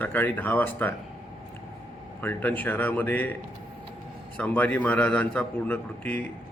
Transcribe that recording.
सकाळी 10 वाजता फलटण शहरामध्ये संभाजी महाराजांचा पूर्णकृती.